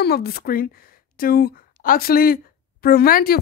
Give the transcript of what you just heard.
Of the screen to actually prevent you.